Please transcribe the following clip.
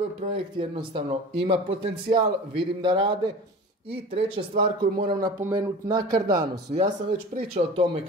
Projekt jednostavno ima potencijal, vidim da rade. I treća stvar koju moram napomenuti na Cardanosu. Ja sam već pričao o tome.